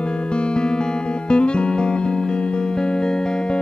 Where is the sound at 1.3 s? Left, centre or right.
Left.